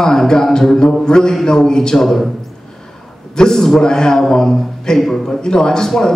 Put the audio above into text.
Time gotten to really know each other. This is what I have on paper, but you know, I just want to